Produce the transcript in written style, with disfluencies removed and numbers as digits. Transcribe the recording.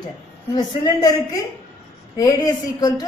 நம்ம சிலிண்டருக்கு radius equal to